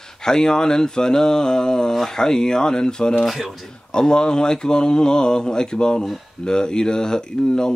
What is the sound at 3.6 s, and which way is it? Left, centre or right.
Speech, centre.